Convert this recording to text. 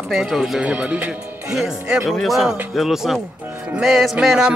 I told you let me hear my new shit. Hits everywhere. That little something. Mask man, I.